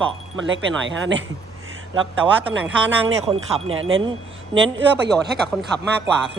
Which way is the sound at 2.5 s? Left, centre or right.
Right.